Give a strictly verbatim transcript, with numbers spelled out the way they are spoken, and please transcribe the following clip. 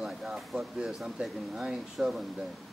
Like, ah, fuck this. I'm taking, I ain't shoveling today.